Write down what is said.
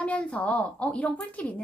하면서 이런 꿀팁 있는.